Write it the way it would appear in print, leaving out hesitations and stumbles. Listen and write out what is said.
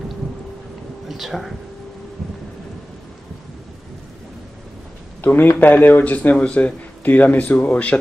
अच्छा। तुम ही पहले हो जिसने मुझसे तीरामिसू और